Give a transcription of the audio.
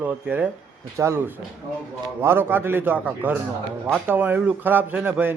અત્યારે ચાલુ છે. વારો કાઢી લીધો આખા ઘરનો. વાતાવરણ એટલું ખરાબ છે ને ભાઈ.